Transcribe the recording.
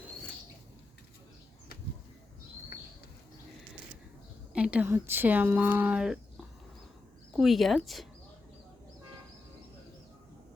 এটা হচ্ছে আমার কুই গাছ।